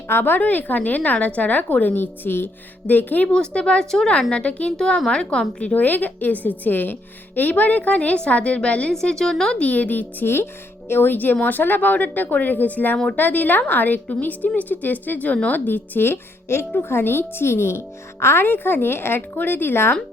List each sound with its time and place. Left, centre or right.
0.1 s a woman's voice: left
3.3 s a woman's voice: centre
4.9 s a woman's voice: centre
5.7 s a woman's voice: left
8.9 s a woman's voice: centre
9.6 s a woman's voice: left
18.4 s speech: left